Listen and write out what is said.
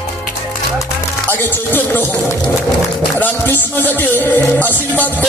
আগে চৈতন্য হোক। রামকৃষ্ণ যাকে আশীর্বাদ।